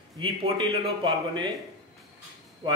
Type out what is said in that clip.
ఈ పోటీలలో పాల్గొనే.